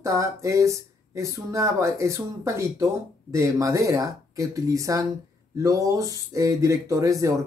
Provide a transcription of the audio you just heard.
Es un palito de madera que utilizan los directores de orquesta.